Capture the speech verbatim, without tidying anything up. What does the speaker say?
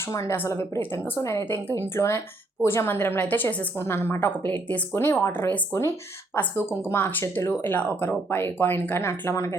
అండి అసలు విపరీతంగా. సో నేనైతే ఇంకా ఇంట్లోనే పూజా మందిరంలో అయితే చేసేసుకుంటున్నాను అనమాట. ఒక ప్లేట్ తీసుకుని వాటర్ వేసుకుని పసుపు, కుంకుమ, అక్షతలు, ఇలా ఒక రూపాయి కాయిన్ కానీ అట్లా మనకి.